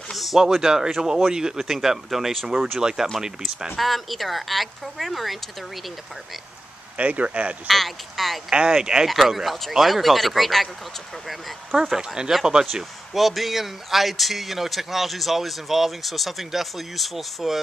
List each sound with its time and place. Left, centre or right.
0.1 s a sound: centre
0.6 s speech: centre
3.7 s speech: centre
7.0 s speech: right
7.6 s speech: centre
8.5 s speech: centre
9.0 s speech: centre
11.8 s speech: centre
13.1 s speech: centre